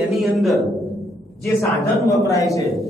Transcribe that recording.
એની અંદર જે સાધન વપરાય છે.